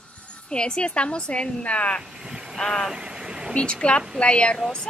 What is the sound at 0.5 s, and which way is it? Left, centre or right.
Speech, left.